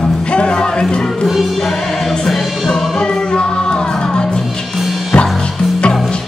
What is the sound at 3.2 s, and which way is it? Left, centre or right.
Music, left.